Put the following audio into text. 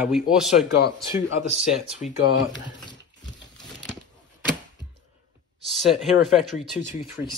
We also got two other sets. We got set Hero Factory 223.